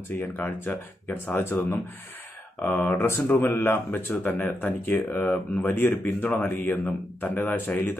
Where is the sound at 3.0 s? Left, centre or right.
Left.